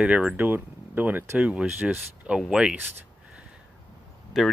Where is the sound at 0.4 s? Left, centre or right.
Right.